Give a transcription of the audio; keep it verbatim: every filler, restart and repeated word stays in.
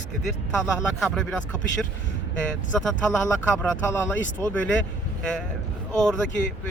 Risklidir. Talah'la Cabra biraz kapışır. E, zaten Talah'la Cabra, Talah'la Eastwall böyle e, oradaki.